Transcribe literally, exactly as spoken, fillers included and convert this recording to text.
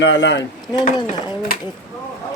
No, no, no. I will eat.